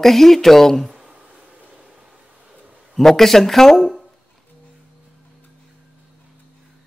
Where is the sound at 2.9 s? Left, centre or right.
Centre.